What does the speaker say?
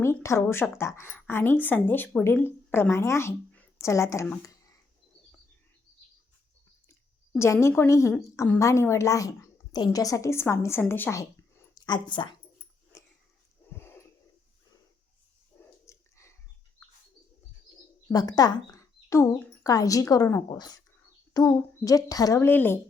ठरवू शकता आणि संदेश पुढील प्रमाणे आहे. चला तर मग, ज्यांनी कोणीही आंबा निवडला आहे त्यांच्यासाठी स्वामी संदेश आहे आजचा. भक्ता, तू काळजी करू नकोस. तू जे ठरवलेले.